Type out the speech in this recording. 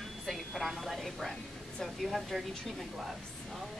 So you put on a lead apron. So if you have dirty treatment gloves,